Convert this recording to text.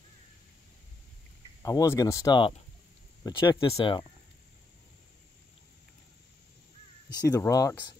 I was gonna stop, but check this out. You see the rocks?